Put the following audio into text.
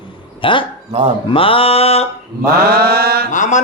হ্যাঁ, মা। মা। মা।